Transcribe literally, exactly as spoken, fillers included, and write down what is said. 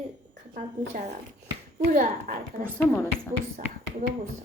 Kapatmış adam. Bura arkadaşlar. Bursa mı orası? Bursa. Bura Bursa.